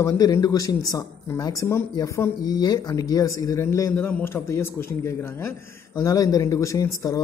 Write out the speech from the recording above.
வந்து ரெண்டு கொஸ்டின்ஸ் தான் maximum. FMEA and gears, இது ரெண்டுலேருந்து தான் most of the years question கேட்குறாங்க. அதனால் இந்த ரெண்டு கொஸ்டின்ஸ் தரவாக.